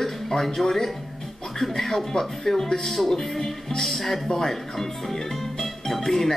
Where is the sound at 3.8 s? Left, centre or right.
Centre.